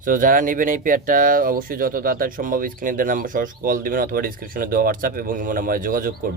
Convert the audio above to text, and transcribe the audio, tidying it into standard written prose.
So যারা নেবেন এই পেয়ারটা অবশ্যই যত তাড়াতাড়ি সম্ভব স্ক্রিনে দেওয়া নাম্বার সরাসরি কল দিবেন অথবা ডিসক্রিপশনে দেওয়া হোয়াটসঅ্যাপ এবং ইমো নাম্বারে যোগাযোগ করবেন।